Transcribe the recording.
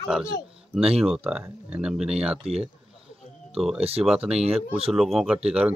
कार्य नहीं होता है, एएनएम भी नहीं आती है, तो ऐसी बात नहीं है। कुछ लोगों का टीकाकरण।